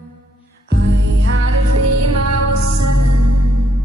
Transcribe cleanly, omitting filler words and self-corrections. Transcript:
I had a dream I was seven.